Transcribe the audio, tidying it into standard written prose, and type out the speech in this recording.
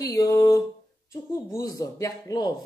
Yo Chukwu bụ ụzọ bịa love.